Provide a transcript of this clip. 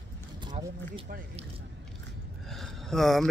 আরো নদীর পাড়ে। হ্যাঁ, আমরা।